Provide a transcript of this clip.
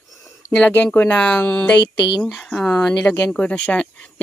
Nilagyan ko ng Dithane. Nilagyan ko na siya.